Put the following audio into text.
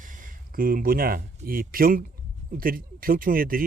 그 뭐냐, 이 병충해들이.